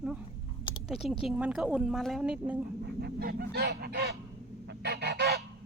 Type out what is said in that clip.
เนาะ แต่จริงๆ มันก็อุ่นมาแล้วนิดนึง